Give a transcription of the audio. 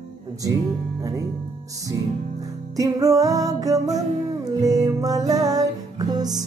जी अनि सी। तिम्रो आगमनले मलाई खुसी।